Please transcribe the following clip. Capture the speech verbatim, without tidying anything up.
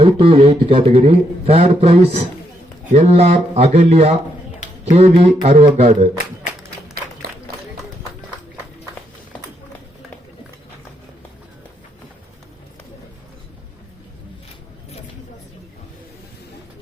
Five to eight category third prize L R Agalya K V Aruvangadu.